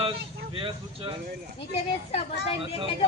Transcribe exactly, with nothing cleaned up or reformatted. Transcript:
બે ઊંચા. નીચે બેસજો, બધાને દેખાય.